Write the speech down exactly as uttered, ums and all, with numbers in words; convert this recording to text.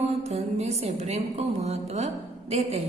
और धन में से प्रेम को महत्व देते हैं।